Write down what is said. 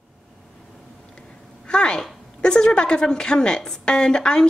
Hi, this is Rebecca from ChemKnits, and I'm